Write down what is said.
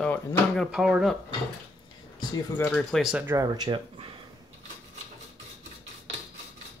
Out, and then I'm going to power it up. See if we've got to replace that driver chip.